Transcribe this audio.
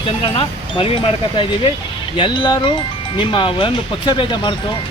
ಚಂದ್ರಣ್ಣ ಮನವಿ ಮಾಡ್ಕೊತಾ ಇದ್ದೀವಿ. ಎಲ್ಲರೂ ನಿಮ್ಮ ಒಂದು ಪಕ್ಷಭೇದ ಮರೆತು.